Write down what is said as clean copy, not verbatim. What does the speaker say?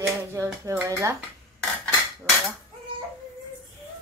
ह्याच्यावर ठेवायला बघा.